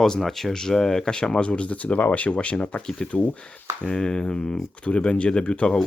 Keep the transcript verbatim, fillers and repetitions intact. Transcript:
Poznać, że Kasia Mazur zdecydowała się właśnie na taki tytuł, który będzie debiutował.